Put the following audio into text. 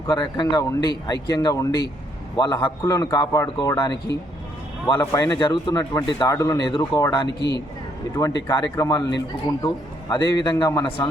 ఒక రకంగా ఉండి, ఐక్యంగా ఉండి వాళ్ళ హక్కులను కాపాడుకోవడానికి, వాళ్ళ పైన జరుగుతున్నటువంటి దాడులను ఎదుర్కోవడానికి ఇటువంటి కార్యక్రమాలు నిలుపుకుంటూ, అదేవిధంగా మన